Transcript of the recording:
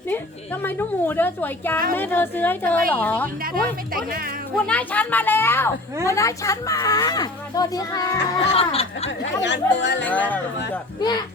นี่ทำไมน้องหมูเธอสวยจังแม่เธอซื้อให้เธอเหรอ อุ้ย ไม่แต่งหน้า หัวหน้าชั้นมาแล้วหัวหน้าชั้นมา สวัสดีค่ะ รายงานตัวรายงานตัว เนี่ย